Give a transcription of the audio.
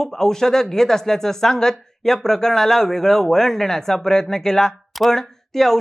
औषधं घेत असल्याचं सांगत या प्रकरणाला वेगळं वळण देण्याचा प्रयत्न केला. पण ती